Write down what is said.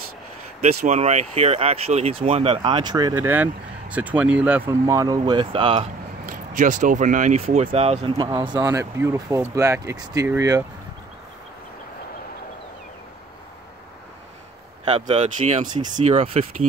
This one right here actually is one that I traded in. It's a 2011 model with just over 94,000 miles on it. Beautiful black exterior. Have the GMC Sierra 15.